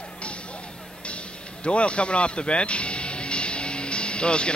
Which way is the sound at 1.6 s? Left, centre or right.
Left.